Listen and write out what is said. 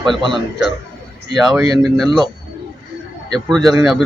పరిపాలన ఇచ్చారు. ఈ 58 నెలల్లో ఎప్పుడు జరిగిన అభివృద్ధి.